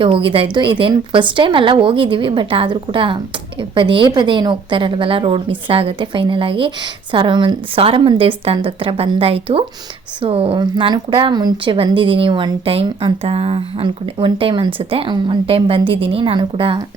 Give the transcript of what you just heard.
ಹೋಗಿದ್ದಾಯಿತು. ಇದೇನು first time ಅಲ್ಲ, ಹೋಗಿದ್ದೀವಿ. ಬಟ್ ಆದರೂ ಕೂಡ ಪದೇ ಪದೇ ಏನು ಹೋಗ್ತಾ ಇರಲ್ವಲ್ಲ, ರೋಡ್ ಮಿಸ್ ಆಗುತ್ತೆ. ಫೈನಲಾಗಿ ಸಾರಮ್ಮನ ದೇವಸ್ಥಾನದ ಹತ್ರ ಬಂದಾಯಿತು. ಸೊ ನಾನು ಕೂಡ ಮುಂಚೆ ಬಂದಿದ್ದೀನಿ ಒನ್ ಟೈಮ್ ಅಂತ ಅಂದ್ಕೊಂಡೆ, ಒನ್ ಟೈಮ್ ಅನಿಸುತ್ತೆ, ಒನ್ ಟೈಮ್ ಬಂದಿದ್ದೀನಿ ನಾನು ಕೂಡ.